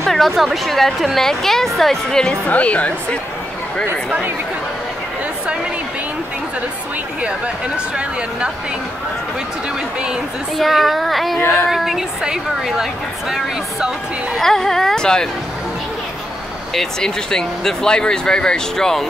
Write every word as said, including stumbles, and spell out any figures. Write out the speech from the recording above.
Put lots of sugar to make it, so it's really sweet. Okay. Very, very It's funny nice. Because there's so many bean things that are sweet here, but in Australia, nothing with to do with beans is sweet. Yeah, I know. Everything is savory, like it's very salty. Uh-huh. So it's interesting. The flavor is very, very strong.